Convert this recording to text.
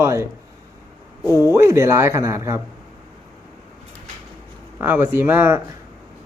อย โอ้ยได้หลายขนาดครับ เอาก็สีมา